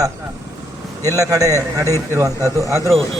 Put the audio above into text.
ಎಲ್ಲ ಕಡೆ ನಡೆಯುತ್ತಿರುವಂಥದ್ದು. ಆದರೂ.